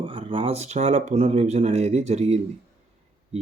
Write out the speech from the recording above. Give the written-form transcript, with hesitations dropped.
రాష్ట్రాల పునర్విభజన అనేది జరిగింది.